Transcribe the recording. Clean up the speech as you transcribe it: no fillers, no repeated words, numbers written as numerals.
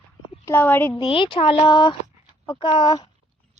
ఇట్లా పడిద్ది చాలా ఒక.